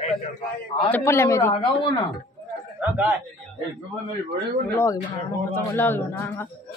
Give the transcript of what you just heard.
चप्पल है मेरी। व्लॉग बनाना तो व्लॉग बनाऊंगा।